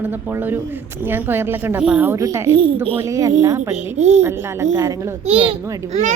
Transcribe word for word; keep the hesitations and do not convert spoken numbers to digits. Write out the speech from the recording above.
നടന്നപ്പോൾ ഉള്ളൊരു, ഞാൻ കൊയറിലൊക്കെ ഉണ്ട്, അപ്പോൾ ആ ഒരു ടൈ ഇതുപോലെയല്ല പള്ളി, നല്ല അലങ്കാരങ്ങളും ഒക്കെ ആയിരുന്നു, അടിപൊളി.